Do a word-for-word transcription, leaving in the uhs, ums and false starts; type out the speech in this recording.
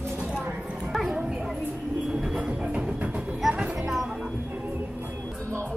Ja arvaa, mitä tää avataan.